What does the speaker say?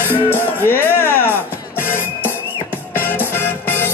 Yeah!